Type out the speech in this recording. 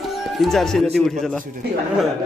300-400 जति उठेछ ल।